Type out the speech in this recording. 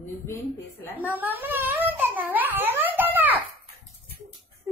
నువ్వేం பேசல. మా మమ్మీ ఏమంటున్నావా? ఏమంటున్నావు?